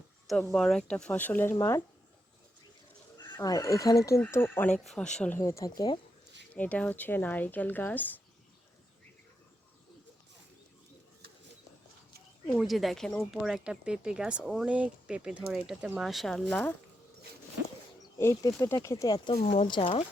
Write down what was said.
তো বড় একটা ফসলের মাঠ, আর এখানে কিন্তু অনেক ফসল হয়ে থাকে। এটা হচ্ছে নারিকেল গাছ। ওই যে দেখেন উপর একটা পেঁপে গাছ, অনেক পেঁপে ধরে এটাতে, মাশাআল্লাহ। এই পেঁপেটা খেতে এত মজা।